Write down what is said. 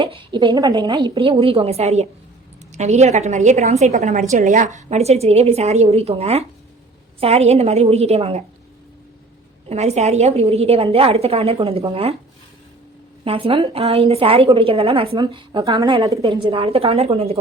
இப்போ என்ன பண்ணுறீங்கன்னா இப்படியே உருகிக்கோங்க சாரியை. நான் வீடியோவில் காட்டுற மாதிரியே இப்போ ராங் சைட் பக்கம் நம்ம மடிச்சோம் இல்லையா, மடிச்சடிச்சதே இப்படி சாரியை உருகிக்கோங்க. சாரியை இந்த மாதிரி உருகிட்டே வாங்க. இந்த மாதிரி சாரியை இப்படி உருகிட்டே வந்து அடுத்த கார்னர் கொண்டு வந்துக்கோங்க. மேக்ஸிமம் இந்த சாரீ கொண்டு வைக்கிறதெல்லாம் மேக்ஸிமம் காமனாக எல்லாத்துக்கும் தெரிஞ்சது. அடுத்த கார்னர் கொண்டு வந்துக்கோங்க.